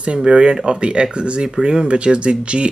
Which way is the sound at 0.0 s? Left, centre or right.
Right.